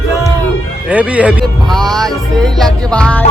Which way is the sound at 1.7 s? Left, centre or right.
Centre.